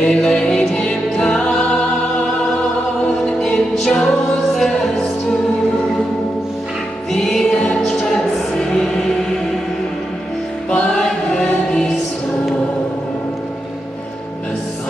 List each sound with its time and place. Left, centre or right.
0.0 s choir: centre
3.4 s music: centre
7.1 s music: centre
10.7 s choir: centre